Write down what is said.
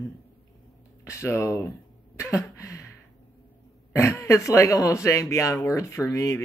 So it's like almost saying beyond words for me.